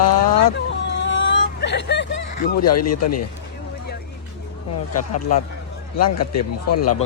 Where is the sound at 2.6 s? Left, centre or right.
Left.